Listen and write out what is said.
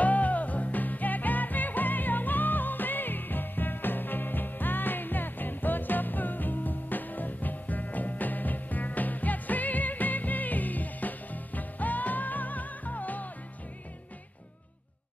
Oh, you got me where you want me. I ain't nothing but your fool. You treated me mean. Oh, you treated me cruel.